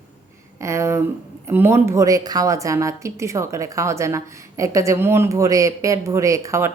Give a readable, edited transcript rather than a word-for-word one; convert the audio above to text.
মন ভরে খাওয়া যায় না, তৃপ্তি সহকারে খাওয়া যায় না। একটা যে মন ভরে পেট ভরে খাওয়ার।